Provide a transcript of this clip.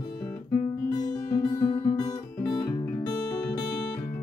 (no speech)